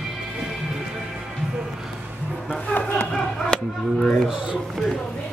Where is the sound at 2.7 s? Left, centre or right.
Left.